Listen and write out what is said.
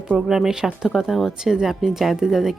প্রোগ্রামের সার্থকতা হচ্ছে যে আপনি যাদের যাদেরকে